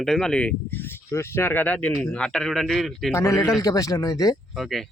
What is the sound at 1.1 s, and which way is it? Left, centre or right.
Speech, left.